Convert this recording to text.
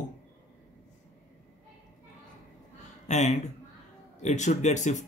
and it should get shifted.